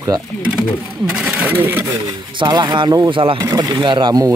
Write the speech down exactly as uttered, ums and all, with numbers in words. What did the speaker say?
Gak. Ini salah anu, salah pendengaranmu.